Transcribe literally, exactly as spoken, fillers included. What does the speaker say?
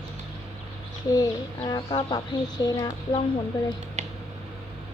โอเคแล้วก็ปรับให้เค้กนะล่องหนไปเลย